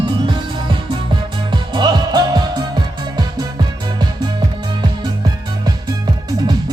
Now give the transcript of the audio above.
아하!